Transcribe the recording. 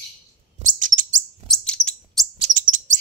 (no speech)